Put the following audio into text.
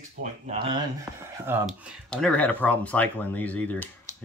6.9. I've never had a problem cycling these either.